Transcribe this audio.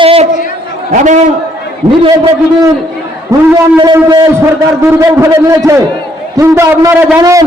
এবং নিরীহ প্রকৃতির কুর্মী আন্দোলনকে সরকার দুর্বল ভেবে নিয়েছে, কিন্তু আপনারা জানেন।